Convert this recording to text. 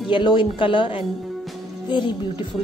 Yellow in color and very beautiful.